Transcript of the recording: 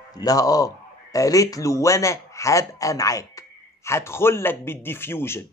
لها آه. قالت له وأنا هبقى معاك، هدخل لك بال diffusion.